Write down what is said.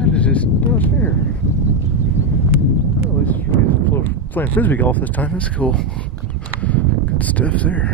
That is just not fair. Well, at least he's playing frisbee golf this time. That's cool. Good stuff there.